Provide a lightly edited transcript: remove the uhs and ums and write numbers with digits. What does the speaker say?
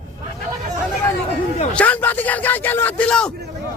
সাংবাদিকের গায়ে কেন হাত দিল?